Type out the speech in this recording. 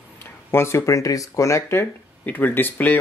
Once your printer is connected, it will display